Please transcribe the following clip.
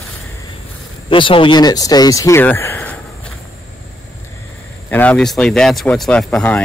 This whole unit stays here, and obviously that's what's left behind.